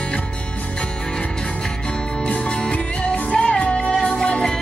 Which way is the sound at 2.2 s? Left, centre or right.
Left.